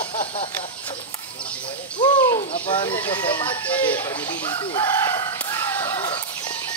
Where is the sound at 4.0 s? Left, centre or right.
Centre.